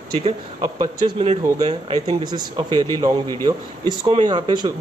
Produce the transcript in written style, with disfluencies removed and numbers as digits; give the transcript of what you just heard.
ठीक है, अब 25 मिनट हो गए। I think this is a fairly long video. इसको मैं यहाँ पे